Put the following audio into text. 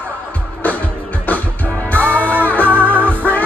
All my friends.